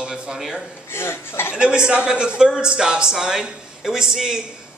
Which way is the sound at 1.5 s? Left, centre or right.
Right.